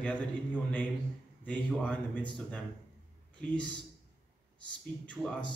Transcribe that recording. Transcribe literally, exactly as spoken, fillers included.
Gathered in your name, there you are in the midst of them. Please speak to us.